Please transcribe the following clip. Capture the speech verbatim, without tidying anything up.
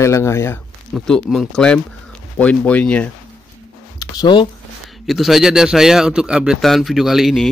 Lengah ya untuk mengklaim poin-poinnya. So, itu saja dari saya untuk updatean video kali ini.